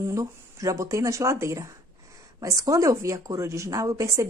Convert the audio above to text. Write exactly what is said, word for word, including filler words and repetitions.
Já botei na geladeira. Mas quando eu vi a cor original, eu percebi.